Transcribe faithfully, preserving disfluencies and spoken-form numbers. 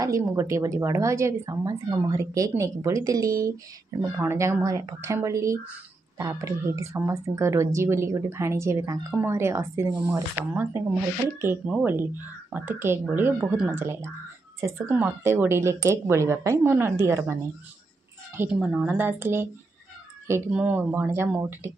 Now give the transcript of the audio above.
ମୁଁ ଗୋଟିଏ ବୋଲି ବଡ଼ ଭାଉଜ ହେବି, ସମସ୍ତଙ୍କ ମୁହଁରେ କେକ୍ ନେଇକି ବୋଳିଦେଲି। ମୋ ଭଣଜାଙ୍କ ମୁହଁରେ ପ୍ରଥମେ ବୋଳିଲି। ତାପରେ ହେଇଠି ସମସ୍ତଙ୍କ ରୋଜି ବୋଲି ଗୋଟେ ଭାଣିଜୀ ହେବେ, ତାଙ୍କ ମୁହଁରେ, ଅଶ୍ୱିନୀଙ୍କ ମୁହଁରେ, ସମସ୍ତଙ୍କ ମୁହଁରେ ଖାଲି କେକ୍ ମୁଁ ବୋଳିଲି। ମୋତେ କେକ୍ ବୋଳିବା ବହୁତ ମଜା ଲାଗିଲା। ଶେଷକୁ ମୋତେ ଗୋଡ଼େଇଲେ କେକ୍ ବୋଳିବା ପାଇଁ ମୋ ଦିଅରମାନେ। ହେଇଠି ମୋ ନଣନ୍ଦ ଆସିଲେ। ହେଇଠି ମୋ ଭଣଜା ମୋଠୁ।